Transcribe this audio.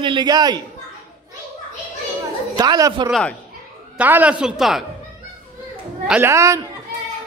اللي جاي؟ تعالى يا فراج، تعالى يا سلطان. الآن.